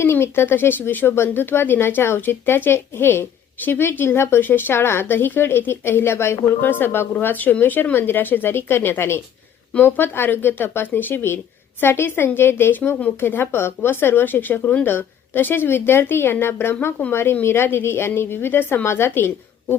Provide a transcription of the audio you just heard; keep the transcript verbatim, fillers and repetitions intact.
निमित्त तसेच विश्व बंधुत्व दिनाच्या औचित्याचे हे शिबिर जिल्हा परिषद शाळा दहीखेड येथील अहिल्याबाई होळकर सभागृहात सोमेश्वर मंदिराशेजारी करण्यात आले. मोफत आरोग्य तपासणी शिबिर साठी संजय देशमुख मुख्याध्यापक व सर्व शिक्षक वृंद तसेच विद्यार्थी यांना ब्रह्माकुमारी मीरा दिदी यांनी विविध समाजातील.